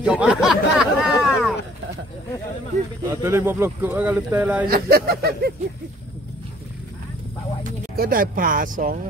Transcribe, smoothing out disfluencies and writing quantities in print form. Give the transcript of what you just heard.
Tu 50 kok kalu teh lain. ก็ได้ผ่าสอง